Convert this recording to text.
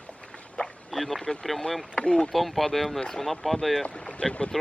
І, наприклад, прямим кутом падає вниз. Вона падає якби.